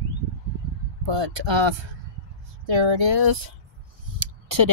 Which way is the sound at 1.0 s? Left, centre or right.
Right.